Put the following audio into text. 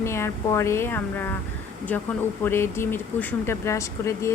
নেওয়ার পরে আমরা যখন উপরে ডিমের কুসুমটা ব্রাশ করে দিয়ে।